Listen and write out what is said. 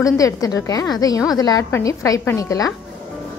உளுந்து எடுத்துகிட்டு இருக்கேன். அதையும் அதில் ஆட் பண்ணி ஃப்ரை பண்ணிக்கலாம்.